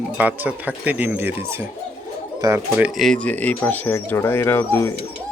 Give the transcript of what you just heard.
বাচ্চা থাকতে ডিম দিয়ে দিচ্ছে। তারপরে এই যে এই পাশে এক জোড়া, এরাও দুই।